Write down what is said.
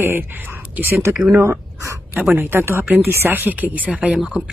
Yo siento que uno, bueno, hay tantos aprendizajes que quizás vayamos.